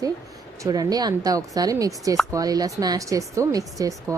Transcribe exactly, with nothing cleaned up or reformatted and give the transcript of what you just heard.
చూడండి, అంతా ఒకసారి మిక్స్ చేసుకోవాలి. ఇలా స్మాష్ చేస్తూ మిక్స్ చేసుకోవాలి.